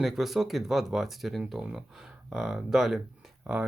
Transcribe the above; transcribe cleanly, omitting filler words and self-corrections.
Високий 2,20 орієнтовно. Далі.